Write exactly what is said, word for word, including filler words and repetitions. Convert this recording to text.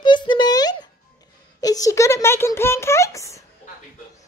Mister Man? Is she good at making pancakes?